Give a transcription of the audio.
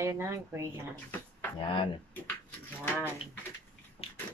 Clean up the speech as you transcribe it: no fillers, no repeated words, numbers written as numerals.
Tayo ng Graham. Yan. Yan.